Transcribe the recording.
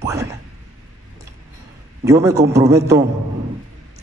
Puebla. Yo me comprometo.